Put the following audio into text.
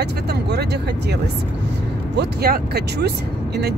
В этом городе хотелось. Вот я качусь и надеюсь.